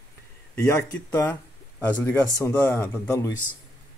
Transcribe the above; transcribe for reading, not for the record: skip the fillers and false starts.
E aqui está as ligação da luz.